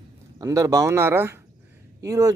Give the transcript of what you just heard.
అందరు బాగున్నారా? ఈరోజు.